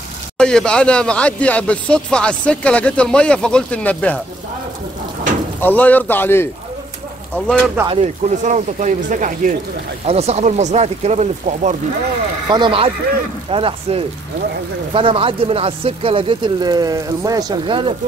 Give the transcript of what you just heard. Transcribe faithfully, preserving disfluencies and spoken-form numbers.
طيب أنا معدي بالصدفة على السكة لقيت المية فقلت ننبهها. الله يرضى عليك، الله يرضى عليك، كل سنة وانت طيب. ازيك يا حجيج؟ أنا صاحب المزرعة الكلاب اللي في كعبار دي، فأنا معدي، أنا حسين، فأنا معدي من على السكة لقيت المية شغالة.